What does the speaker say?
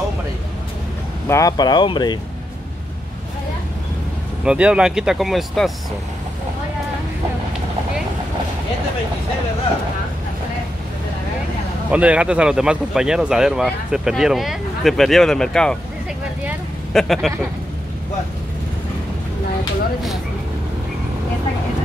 Hombre. Va, para hombre. Buenos días, Blanquita, ¿cómo estás? Hola. Bien. Este 26, ¿verdad? ¿Dónde dejaste a los demás compañeros? A ver, va, se perdieron. Se perdieron en el mercado. Sí, se perdieron. ¿Cuál? La de colores y azul. Esta.